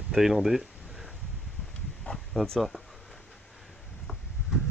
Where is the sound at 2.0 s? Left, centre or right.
Centre.